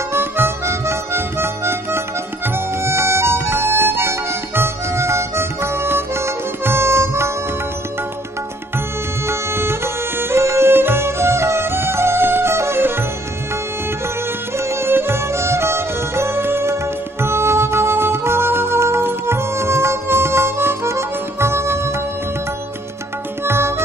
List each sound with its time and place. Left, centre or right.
0.1 s music: right
9.3 s music: right
14.6 s music: right
23.4 s music: right